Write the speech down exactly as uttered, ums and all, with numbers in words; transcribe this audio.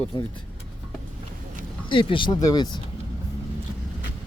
І пішли дивитися.